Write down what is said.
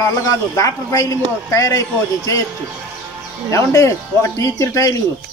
వల్ల కాదు, doctor training తయారైపోవచ్చు, చేయొచ్చు. ఏమంటే ఒక టీచర్ ట్రైనింగ్.